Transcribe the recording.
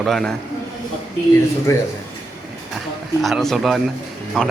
হয় না? এটা ছোটই আছে। আরো ছোট হয় না?